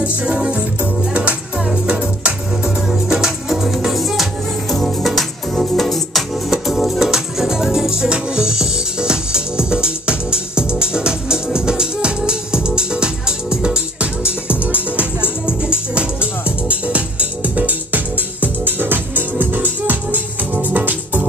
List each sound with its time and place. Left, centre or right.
0.2 s music: right
2.6 s music: centre; by 21.3 s right